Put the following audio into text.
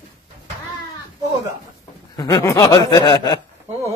Hold up.